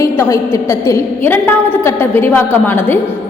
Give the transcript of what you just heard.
தொகை திட்டத்தில் இரண்டாவது கட்ட விரிவாக்கமானது.